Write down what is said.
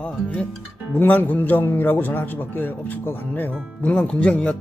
예? 무능한 군정이라고 저는 할 수밖에 없을 것 같네요. 무능한 군정이었다.